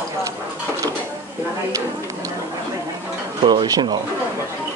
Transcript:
これ美味しいな。